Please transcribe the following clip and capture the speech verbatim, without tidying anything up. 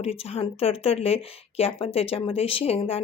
छान तडतडले की आपण त्याच्यामध्ये शेंगदाणे.